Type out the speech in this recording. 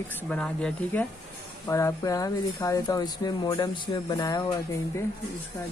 बना दिया, ठीक है। और आपको यहाँ भी दिखा देता हूँ, इसमें मोडम्स में बनाया हुआ है कहीं पे इसका।